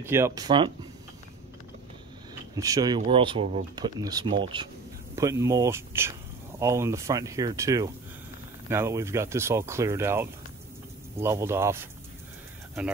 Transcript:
Take you up front and show you where else we're putting this mulch. Putting mulch all in the front here too. Now that we've got this all cleared out, leveled off, and